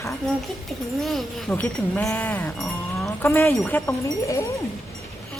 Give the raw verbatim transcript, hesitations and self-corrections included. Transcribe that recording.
หนูคิดถึงแม่ไง หนูคิดถึงแม่ อ๋อ ก็แม่อยู่แค่ตรงนี้เอง